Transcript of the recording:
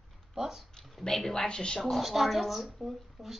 Wat? Baby wipes is zo Hoeveel staat het? Hoeveel